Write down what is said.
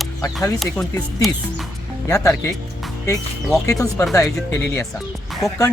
28, 29, 30 ह्या तारखेक एक वॉकेथॉन स्पर्धा आयोजित केलेली आसा. कोकण.